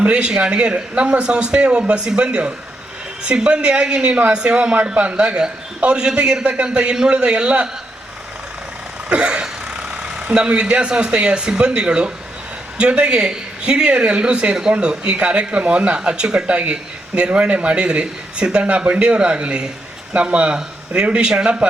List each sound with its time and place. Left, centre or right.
0.0 s speech: centre
9.0 s speech: right